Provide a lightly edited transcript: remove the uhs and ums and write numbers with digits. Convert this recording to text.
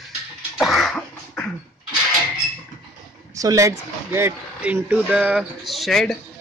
So let's get into the shed.